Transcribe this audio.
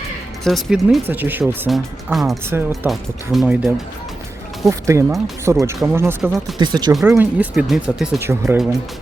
Це спідниця чи що це? А, це отак от воно йде. Кофтина, сорочка, можна сказати, 1000 гривень і спідниця 1000 гривень.